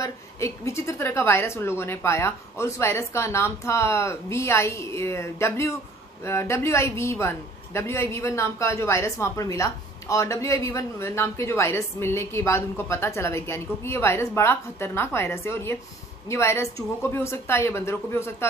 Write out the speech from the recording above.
एक विचित्र तरह का वायरस उन लोगों ने पाया और उस वायरस का नाम था WIV1 नाम का जो वायरस वहां पर मिला। और WIV1 नाम के जो वायरस मिलने के बाद उनको पता चला वैज्ञानिकों कि ये वायरस बड़ा खतरनाक वायरस है और ये वायरस चूहों को भी हो सकता है, ये बंदरों को भी हो सकता है।